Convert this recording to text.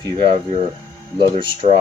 You have your leather strap.